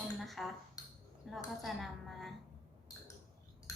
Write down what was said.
นะคะ เราก็จะนำมา